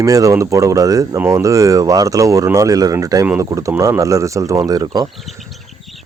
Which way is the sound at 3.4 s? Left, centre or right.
Right.